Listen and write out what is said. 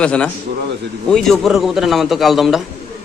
আছে না? ওই যে উপরের কবুতরের নাম তো কালদমটা।